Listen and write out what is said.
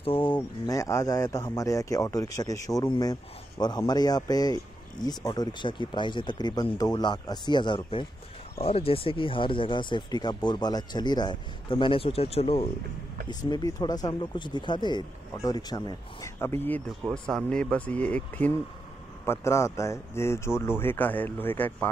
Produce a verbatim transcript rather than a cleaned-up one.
तो मैं आज आया था हमारे यहाँ के ऑटो रिक्शा के शोरूम में और हमारे यहाँ पे इस ऑटो रिक्शा की प्राइस है तकरीबन दो लाख अस्सी हज़ार रुपये। और जैसे कि हर जगह सेफ्टी का बोलबाला चल ही रहा है, तो मैंने सोचा चलो इसमें भी थोड़ा सा हम लोग कुछ दिखा दे ऑटो रिक्शा में। अभी ये देखो सामने बस ये एक थिन पतरा आता है, ये जो लोहे का है, लोहे का एक पार्ट।